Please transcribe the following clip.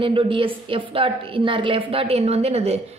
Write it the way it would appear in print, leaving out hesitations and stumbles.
Into ds F dot என்ன இருக்குல்ல, F dot N வந்து என்னது?